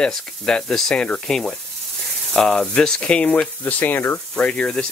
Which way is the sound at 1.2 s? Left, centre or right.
Centre.